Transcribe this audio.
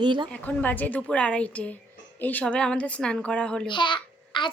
দিলাম। এখন বাজে দুপুর 2:30। এই সবে আমাদের স্নান করা হলো। হ্যাঁ।